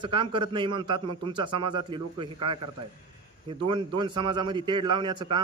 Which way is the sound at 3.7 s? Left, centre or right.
Centre.